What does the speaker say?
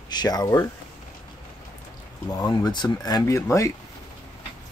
Shower, along with some ambient light.